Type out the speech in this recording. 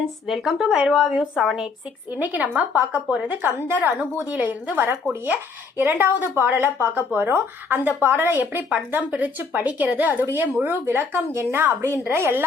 Welcome to Bhairava view 786. இன்னைக்கு நம்ம பார்க்க போகிறது கந்தர் அனுபூதியில இருந்து வரக்கூடிய இரண்டாவது பாடலை பார்க்க போகிறோம். அந்த பாடலை எப்படி பதம் பிரித்து படிக்கிறது, அதோடைய முழு விளக்கம் என்ன அப்படின்ற எல்லா